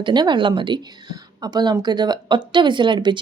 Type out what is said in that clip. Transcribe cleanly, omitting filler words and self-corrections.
വെള്ളം മതി. അപ്പോൾ നമുക്കിത് ഒറ്റ വിസിലടുപ്പിച്ച്.